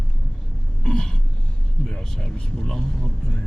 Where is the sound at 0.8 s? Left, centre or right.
Centre.